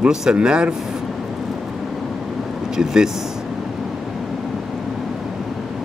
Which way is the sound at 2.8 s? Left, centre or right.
Centre.